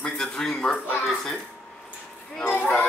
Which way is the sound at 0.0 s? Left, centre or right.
Centre.